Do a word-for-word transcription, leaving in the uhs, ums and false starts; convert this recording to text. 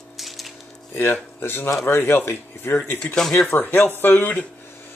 Yeah, this is not very healthy. If you're if you come here for health food,